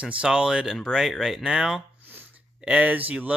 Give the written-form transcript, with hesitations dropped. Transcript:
And solid and bright right now. As you